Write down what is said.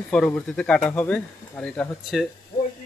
পরবর্তীতে কাটা হবে। আর এটা হচ্ছে।